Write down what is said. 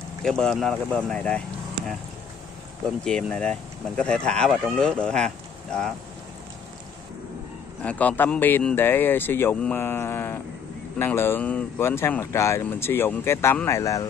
Cái bơm nó là cái bơm này đây ha. Bơm chìm này đây, mình có thể thả vào trong nước được ha. Đó. Còn tấm pin để sử dụng năng lượng của ánh sáng mặt trời, mình sử dụng cái tấm này là.